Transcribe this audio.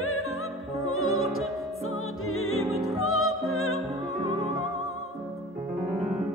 Blute sah die betrogne Mann.